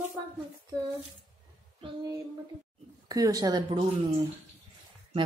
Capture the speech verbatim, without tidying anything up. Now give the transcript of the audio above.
Pak me këtë. Ky është edhe brumi.